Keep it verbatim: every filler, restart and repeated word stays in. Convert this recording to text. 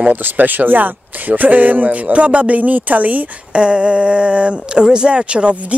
Promote especially Yeah, your film um, and, and probably in Italy, uh, a researcher of.